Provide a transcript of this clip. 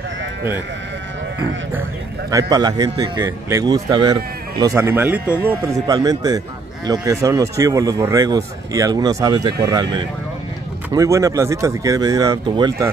Miren. Hay para la gente que le gusta ver los animalitos, ¿no? Principalmente lo que son los chivos, los borregos y algunas aves de corral, miren. Muy buena placita si quieres venir a dar tu vuelta.